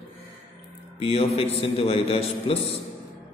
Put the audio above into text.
P of x into y dash plus.